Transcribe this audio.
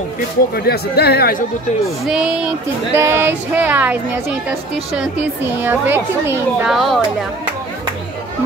Tem pouca dessa, R$ 10 eu botei hoje. Gente, R$ 10, minha gente, as t-shirtzinhas. Vê que linda, olha.